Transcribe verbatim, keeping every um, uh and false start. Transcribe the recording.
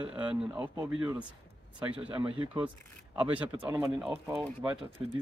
Äh, ein Aufbauvideo, das zeige ich euch einmal hier kurz. Aber ich habe jetzt auch nochmal den Aufbau und so weiter für diese.